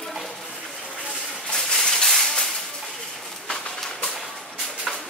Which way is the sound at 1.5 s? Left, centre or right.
Centre.